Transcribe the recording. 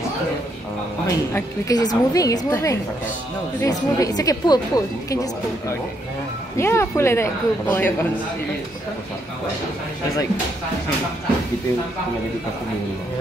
Okay, because it's moving, it's moving. Because it's moving. It's okay, pull, pull. You can just pull. Okay. Yeah, pull like that. Good boy. Yeah, but I'm serious. It's like Kita tengah jadi customer ni.